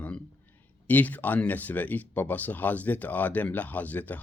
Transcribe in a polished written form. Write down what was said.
İlk annesi ve ilk babası Hazreti Adem'le Hazreti